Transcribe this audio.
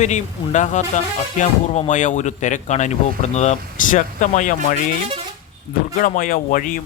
ഇതുവരെയും ഉണ്ടാകാത്ത അത്യപൂർവമായ ഒരു തിരക്കാണ് അനുഭവപ്പെടുന്നത്. ശക്തമായ മഴയെയും ദുർഘടമായ വഴിയും.